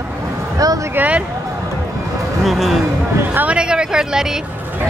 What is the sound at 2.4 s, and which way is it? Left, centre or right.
Speech, centre.